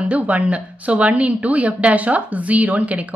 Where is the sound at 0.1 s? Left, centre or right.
Right.